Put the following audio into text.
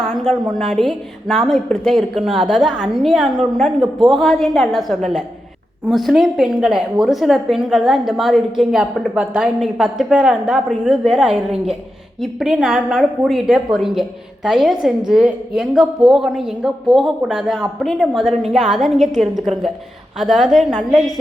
ஆண்கள் முன்னாடி நாம் இப்படித்தான் இருக்கணும். அதாவது அந்நிய ஆண்கள் முன்னாடி நீங்கள் போகாதேன்னு எல்லாம் சொல்லலை. முஸ்லீம் பெண்களை ஒரு சில பெண்கள் தான் இந்த மாதிரி இருக்கீங்க அப்படின்ட்டு பார்த்தா இன்றைக்கி 10 பேராக இருந்தால் அப்புறம் 20 பேர் ஆயிடுறீங்க. இப்படி நாளுக்கு நாள் கூடிக்கிட்டே போகிறீங்க. தயவு செஞ்சு எங்கே போகணும் எங்கே போகக்கூடாது அப்படின்ட்டு முதல்ல நீங்கள் அதை நீங்கள் தெரிஞ்சுக்கிறங்க. அதாவது நல்ல விஷயம்.